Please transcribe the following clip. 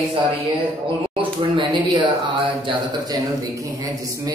आ रही है। Almost student मैंने भी ज़्यादातर चैनल देखे हैं जिसमें।